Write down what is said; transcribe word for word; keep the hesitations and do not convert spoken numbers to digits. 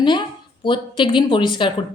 প্রত্যেক দিন পরিষ্কার করতে।